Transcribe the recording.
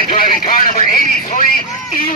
Driving car number 83,